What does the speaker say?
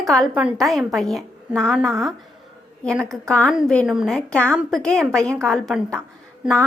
கால் பண்ணிட்டான் என் பையன். நானா எனக்கு கார்ன் வேணும்னு கேம்புக்கே என் பையன் கால் பண்ணிட்டான். நான்.